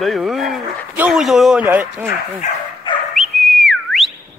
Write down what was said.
Đấy, ui rồi ôi nhảy.